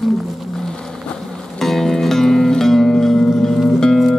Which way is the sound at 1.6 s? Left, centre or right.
Centre.